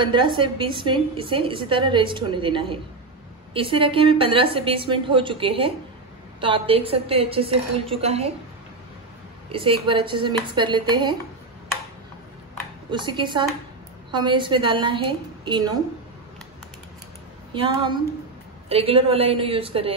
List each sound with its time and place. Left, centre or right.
0.0 s a woman's voice: centre
9.5 s a woman's voice: centre
12.9 s a woman's voice: centre
17.5 s a woman's voice: centre